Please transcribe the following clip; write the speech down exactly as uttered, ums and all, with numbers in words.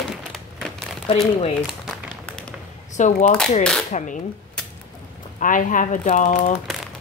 But anyways, so Walter is coming. I have a doll.